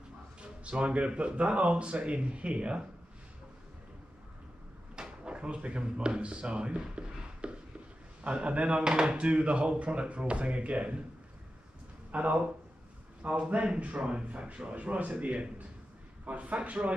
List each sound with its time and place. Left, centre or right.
0.4 s speech: right
4.9 s speech: centre
12.1 s speech: right